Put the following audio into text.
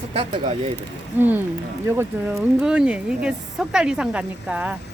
스타트가 얘들이요. 요거 저 은근히 이게 석 달 이상 가니까.